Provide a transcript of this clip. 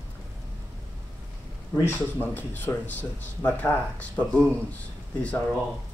Rhesus monkeys, for instance, macaques, baboons, these are all